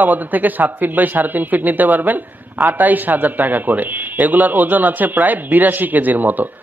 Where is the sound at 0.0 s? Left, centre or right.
Right.